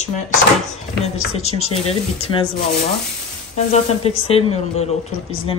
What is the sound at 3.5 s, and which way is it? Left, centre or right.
Speech, left.